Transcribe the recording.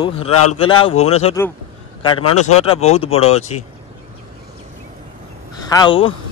ରାଉରକେଲା ଆଉ ଭୁବନେଶ୍ୱରରୁ କାଠମାଣ୍ଡୁ ସହରଟା ବହୁତ ବଡ଼ ଅଛି। ଆଉ।